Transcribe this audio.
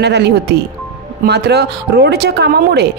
आली होती. मात्र रोडच्या कामामुळे.